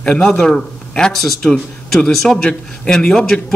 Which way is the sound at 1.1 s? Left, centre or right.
Centre.